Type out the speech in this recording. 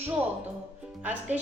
Жовтого. А скажіть,